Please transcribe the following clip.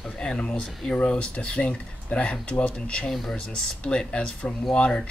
Of animals of Eros, to think that I have dwelt in chambers and split as from water.